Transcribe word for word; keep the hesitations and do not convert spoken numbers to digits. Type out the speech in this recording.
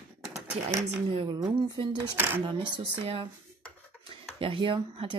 Die einen sind mir gelungen, finde ich, die anderen nicht so sehr. Ja, hier hat ja